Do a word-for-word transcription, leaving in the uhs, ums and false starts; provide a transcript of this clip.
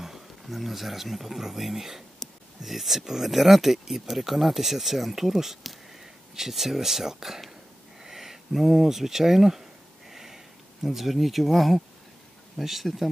Ну, ну, зараз ми попробуємо їх звідси повидирати і переконатися, це антурус чи це веселка. Ну, звичайно, от зверніть увагу, бачите, там.